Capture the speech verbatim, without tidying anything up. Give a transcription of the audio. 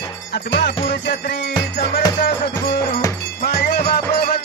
आत्मा पुरुषत्री समर्थ सद्गुरु माय बाप.